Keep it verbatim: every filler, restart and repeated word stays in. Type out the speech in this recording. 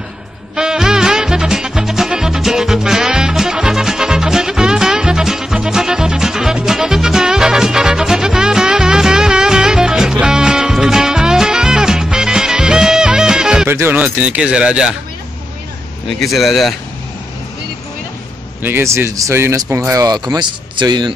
Ya perdió, no, tiene que ser allá. Tiene que ser allá. Tiene que decir, soy una esponja de baba. ¿Cómo es? Soy un...